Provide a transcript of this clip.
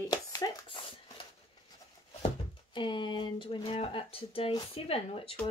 6, and we're now up to day 7, which